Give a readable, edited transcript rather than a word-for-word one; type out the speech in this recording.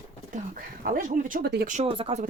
Так, але ж гумові чоботи, якщо заказувати.